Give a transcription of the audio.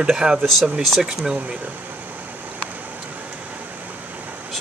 To have the 76 millimeter.